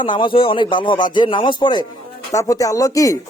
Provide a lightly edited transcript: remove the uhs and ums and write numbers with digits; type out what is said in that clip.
নামাজ হয়ে অনেক ভালো হবে। আর যে নামাজ পড়ে তার প্রতি আল্লাহ কি?